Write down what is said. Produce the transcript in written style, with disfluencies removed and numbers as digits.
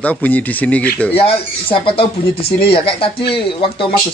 Tahu bunyi di sini gitu. Ya siapa tahu bunyi di sini ya, kayak tadi waktu Mas.